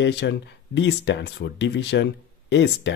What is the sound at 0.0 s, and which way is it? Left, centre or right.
Speech, left.